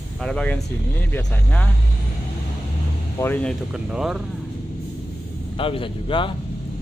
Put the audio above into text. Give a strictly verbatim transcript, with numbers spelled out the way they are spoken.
Pada bagian sini biasanya olinya itu kendor, atau bisa juga.